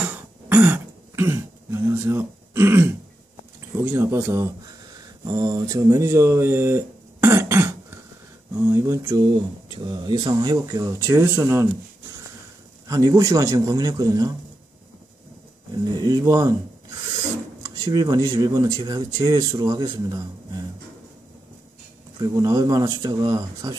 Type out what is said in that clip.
네, 안녕하세요. 목이 좀 아파서 저 매니저의 이번 주 제가 예상해 볼게요. 제외수는 한 7시간 지금 고민했거든요. 1번, 11번, 21번은 제외수로 하겠습니다. 예. 그리고 나올 만한 숫자가